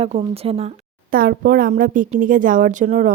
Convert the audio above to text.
কমছে না। তারপর আমরা পিকনিকে যাওয়ার জন্য।